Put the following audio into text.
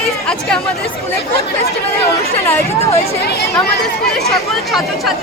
আজকে আমাদের স্কুলে ফুড ফেস্টিভ্যালের অনুষ্ঠান আয়োজিত হয়েছে। আমাদের স্কুলের সকল ছাত্রছাত্রী।